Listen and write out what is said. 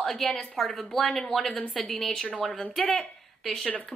Again, as part of a blend, and one of them said denatured and one of them didn't. They should have